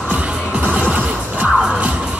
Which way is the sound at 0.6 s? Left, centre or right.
Right.